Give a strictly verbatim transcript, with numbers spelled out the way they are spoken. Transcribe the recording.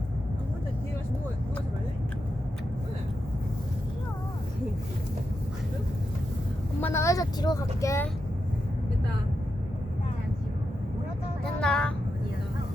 아, 혼자 뒤에 가서 누워, 누워서 갈래? 왜? 싫어. 엄마, 나 의자 뒤로 갈게. 됐다. 됐나?